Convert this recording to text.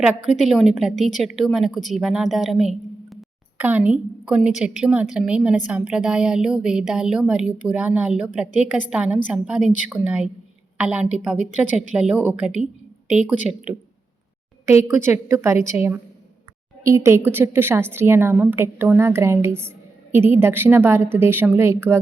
ప్రకృతిలోని ప్రతి చెట్టు మనకు జీవనాధారమే. కానీ కొన్ని చెట్లు మాత్రమే మన సాంప్రదాయాల్లో, వేదాల్లో మరియు పురాణాల్లో ప్రత్యేక స్థానం సంపాదించుకున్నాయి. అలాంటి పవిత్ర చెట్లలో ఒకటి టేకు చెట్టు. టేకు చెట్టు పరిచయం. ఈ టేకు చెట్టు శాస్త్రీయ నామం టెక్టోనా గ్రాండిస్. ఇది దక్షిణ భారతదేశంలో ఎక్కువగా.